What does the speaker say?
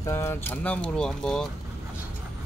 일단 잣나무로 한번.